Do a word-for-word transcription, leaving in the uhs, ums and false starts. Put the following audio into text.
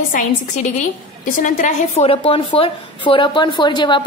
Sine sixty degree. त्याच्यानंतर आहे four upon four. Four upon four जेव्हा.